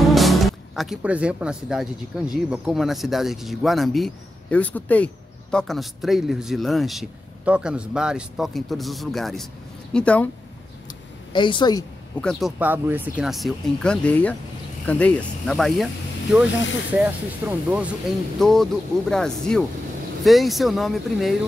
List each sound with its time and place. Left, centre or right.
0.0 s speech: centre
11.3 s a woman's voice: centre
12.2 s speech: centre